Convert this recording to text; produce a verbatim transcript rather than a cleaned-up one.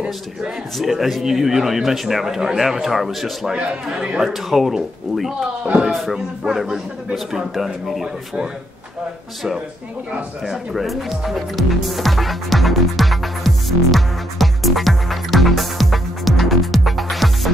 To hear. It's, as you, you know, you mentioned Avatar, and Avatar was just like a total leap away from whatever was being done in media before. So, yeah, great.